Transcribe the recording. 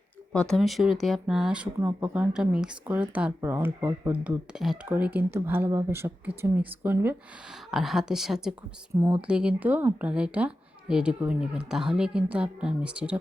প্রথমে শুরুতে আপনারা শুকনো উপকরণটা মিক্স করে তারপর অল্প অল্প দুধ অ্যাড করে কিন্তু ভালোভাবে সব কিছু মিক্স করে নেবেন। আর হাতের সাহায্যে খুব স্মুথলি কিন্তু আপনারা এটা রেডি করে নেবেন, তাহলে কিন্তু আপনার মিষ্টিটা।